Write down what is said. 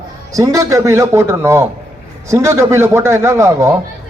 சிங்க கபியில போட்டுடணும். சிங்க கபியில போட்டா என்னங்க ஆகும்?